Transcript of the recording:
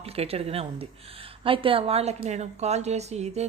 కాంప్లికేటెడ్గానే ఉంది. అయితే వాళ్ళకి నేను కాల్ చేసి ఇదే.